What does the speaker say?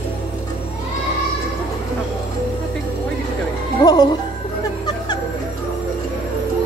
Whoa.